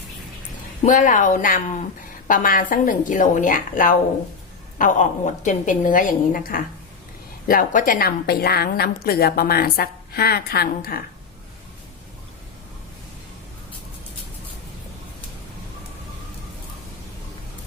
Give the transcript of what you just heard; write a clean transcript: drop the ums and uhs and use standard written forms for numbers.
เมื่อเรานำประมาณสัก1 กิโลเนี่ยเรา เอาออกหมดจนเป็นเนื้ออย่างนี้นะคะ เราก็จะนำไปล้างน้ำเกลือประมาณสัก5 ครั้งค่ะ